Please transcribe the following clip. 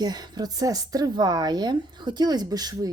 Процес триває. Хотілося б швидше.